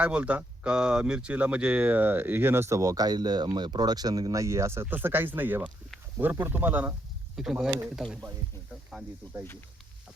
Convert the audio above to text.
काय बोलता का मिरचीला म्हणजे हे नसतं बुवा, काही प्रोडक्शन नाहीये असं, तसं काहीच नाहीये बा. भरपूर तुम्हाला ना इकडे बघा, इकडे बघा. एक मिनिट, फांदी तुटायची.